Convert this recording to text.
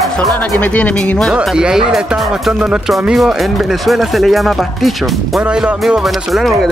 Solana que me tiene mi nueva. No, y ahí le estaba mostrando a nuestros amigos, en Venezuela se le llama pasticho. Bueno, ahí los amigos venezolanos, porque